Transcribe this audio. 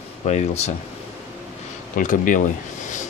Появился. Только белый.